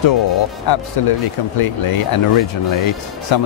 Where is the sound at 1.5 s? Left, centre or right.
Left.